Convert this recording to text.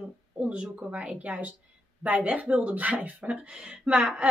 Onderzoeken waar ik juist bij weg wilde blijven. Maar